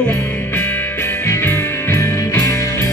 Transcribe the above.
Wow.